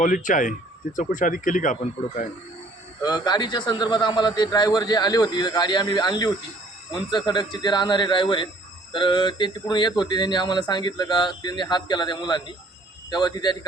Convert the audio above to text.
कॉलेजची आहे ती चौकशी आधी केली का आपण पुढं काय? गाडीच्या संदर्भात आम्हाला ते ड्रायव्हर जे आले होते, गाडी आम्ही आणली होती, उंच खडकचे ते राहणारे ड्रायव्हर आहेत, तर ते तिकडून येत होते. त्यांनी आम्हाला सांगितलं का त्यांनी हात केला त्या मुलांनी, तेव्हा ती त्या ठिकाणी.